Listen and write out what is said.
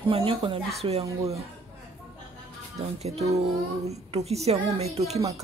Manioko na biso yango oyo. Donc tokisi yango, mais toki makasi.